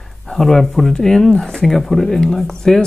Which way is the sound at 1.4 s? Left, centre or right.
Centre.